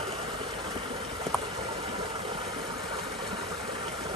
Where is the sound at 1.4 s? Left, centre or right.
Centre.